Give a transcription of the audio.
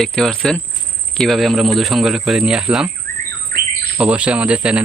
দেখতে পাচ্ছেন কিভাবে আমরা মধু সংগ্রহ করে নিয়ে আসলাম। অবশ্যই আমাদের চ্যানেল।